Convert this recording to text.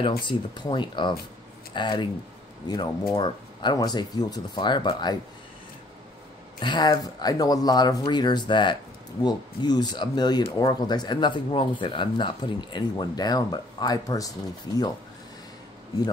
Don't see the point of adding, you know, more, I don't want to say fuel to the fire, but I know a lot of readers that will use a million oracle decks, and nothing wrong with it. I'm not putting anyone down, but I personally feel,